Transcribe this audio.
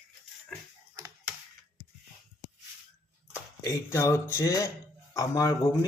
এইটা হচ্ছে আমার ঘুগনি।